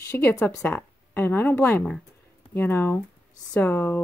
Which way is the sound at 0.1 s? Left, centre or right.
Centre.